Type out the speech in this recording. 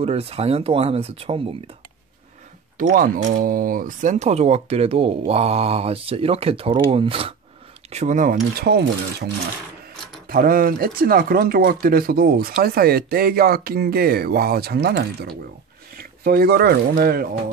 를 4년 동안 하면서 처음 봅니다. 또한 센터 조각들에도 와, 진짜 이렇게 더러운 큐브는 완전 처음 보네요, 정말. 다른 엣지나 그런 조각들에서도 사이사이에 때가 낀 게 와, 장난이 아니더라고요. 그래서 이거를 오늘